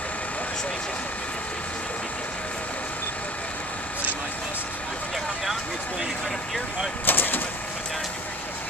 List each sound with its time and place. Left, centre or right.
7.1 s vehicle: left